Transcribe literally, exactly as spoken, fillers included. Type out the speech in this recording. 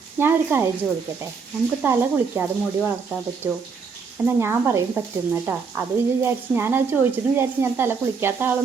ഞാൻ ഒരു കാര്യം ചോദിക്കട്ടെ, നമുക്ക് തല കുളിക്കാതെ മുടി വളർത്താൻ പറ്റുമോ? എന്നാൽ ഞാൻ പറയും പറ്റും കേട്ടോ. അത് വിചാരിച്ച് ഞാനത് ചോദിച്ചെന്ന് വിചാരിച്ച് ഞാൻ തല കുളിക്കാത്ത ആളൊന്നും.